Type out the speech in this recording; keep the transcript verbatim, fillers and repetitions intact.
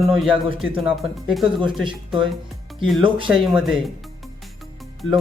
या गोष्टीतून आपण एकच गोष्ट शिकतोय की लोकशाहीमध्ये.